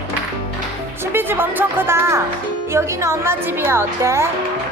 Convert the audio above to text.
신비 집 엄청 크다. 여기는 엄마 집이야. 어때?